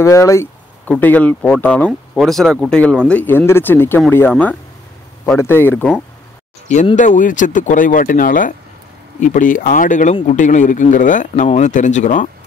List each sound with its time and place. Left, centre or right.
0.0 s speech: centre
6.7 s speech: left